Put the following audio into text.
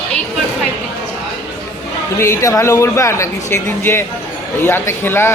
8.5 দিচ্ছি। তুমি এইটা ভালো বলবা নাকি সেদিন যে ইয়াতে খেলা?